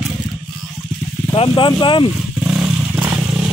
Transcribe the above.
เติมเติมเติม